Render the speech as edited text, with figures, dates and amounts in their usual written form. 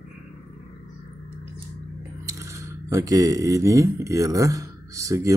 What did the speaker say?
Okey, ini ialah segi